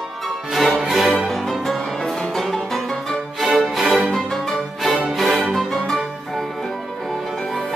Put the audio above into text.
(no speech)